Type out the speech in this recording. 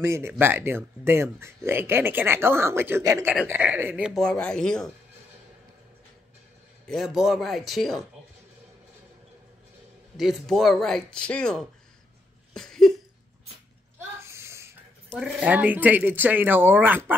Minute about them. Can I go home with you? Can I? And that boy right here. That boy right here. This boy right here. I need to take the chain off.